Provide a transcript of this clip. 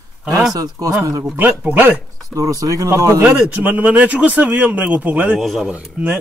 E sad, ko sme da kupa? Pogledaj. Dobro, savi ga na dole. Pa pogledaj, ma neću ga savijam, nego pogledaj. Ovo zaboravim. Ne.